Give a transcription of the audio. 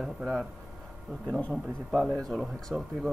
Operar los que no son principales o los exóticos.